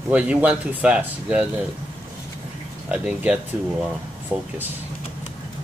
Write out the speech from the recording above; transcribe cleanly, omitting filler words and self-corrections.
Well, you went too fast. You got it. I didn't get to focus.